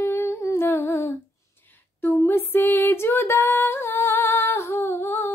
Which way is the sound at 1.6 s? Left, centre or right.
Left.